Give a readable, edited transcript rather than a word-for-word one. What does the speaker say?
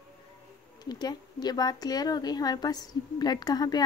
ठीक है, ये बात क्लियर हो गई। हमारे पास ब्लड कहाँ पे?